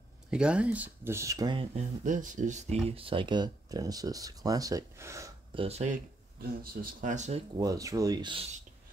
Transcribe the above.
Hey guys, this is Grant, and this is the Sega Genesis Classic. The Sega Genesis Classic was released.